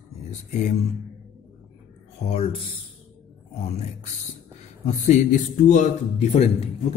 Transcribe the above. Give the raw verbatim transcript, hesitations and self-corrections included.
Is M halts on X. Now see, these two are different thing. Okay.